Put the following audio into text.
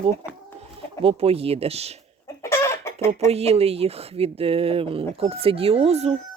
Бо поїдеш. Пропоїли їх від кокцидіозу.